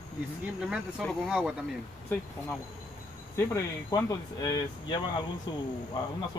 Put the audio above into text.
Y simplemente solo con agua también. Sí, con agua. Siempre y cuando llevan una.